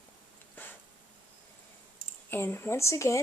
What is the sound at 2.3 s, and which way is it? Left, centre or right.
Speech, left.